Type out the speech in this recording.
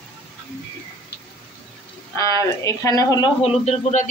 আর এখানে হলো হলুদের গুঁড়া।